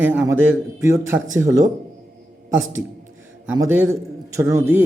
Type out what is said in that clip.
আমাদের পিরিয়ড থাকছে হলো 5টি। আমাদের ছোট নদী।